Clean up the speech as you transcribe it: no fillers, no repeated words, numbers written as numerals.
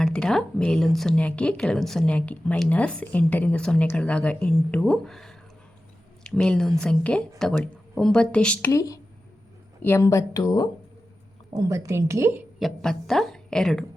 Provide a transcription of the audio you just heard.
ಮಾಡ್ತೀರಾ? ಮೇಲೊಂದು ಸೊನ್ನೆ ಹಾಕಿ, ಕೆಳಗೊಂದು ಸೊನ್ನೆ ಹಾಕಿ. ಮೈನಸ್ 8ರಿಂದ 0 ಕಳೆದಾಗ 8. ಮೇಲಿನೊಂದು ಸಂಖ್ಯೆ ತಗೊಳ್ಳಿ. ಒಂಬತ್ತೆಷ್ಟಲಿ 80, ಒಂಬತ್ತೆಂಟ್ಲಿ 72.